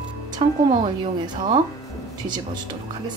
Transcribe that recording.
창구멍을 이용해서 뒤집어 주도록 하겠습니다.